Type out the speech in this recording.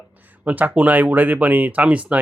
মানে চাকু নাই, উড়াইতে পারি, চামিচ নাই।